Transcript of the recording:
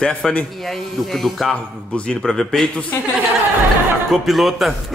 Stephanie, do carro, buzina pra ver peitos. A copilota.